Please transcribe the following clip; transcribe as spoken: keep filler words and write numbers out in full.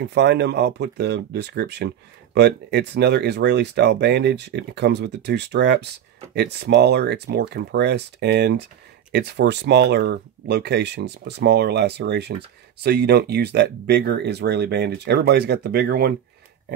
Can find them, I'll put the description. But it's another Israeli style bandage. It comes with the two straps. It's smaller, it's more compressed, and it's for smaller locations, but smaller lacerations. So you don't use that bigger Israeli bandage. Everybody's got the bigger one.